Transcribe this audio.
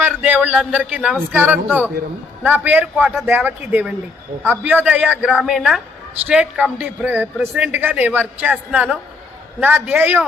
దేవుళ్ళందరికీ నమస్కారంతో నా పేరు కోట దేవకీ దేవండి. అభ్యుదయ గ్రామీణ స్టేట్ కమిటీ ప్రెసిడెంట్గా నేను వర్క్ చేస్తున్నాను. నా ధ్యేయం